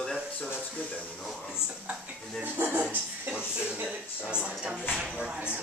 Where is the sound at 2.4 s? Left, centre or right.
Right.